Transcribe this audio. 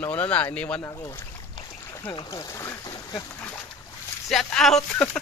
Nauna na, iniwan na ako. Shout out!